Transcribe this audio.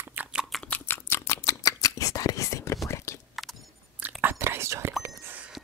Estarei sempre por aqui, atrás de orelhas.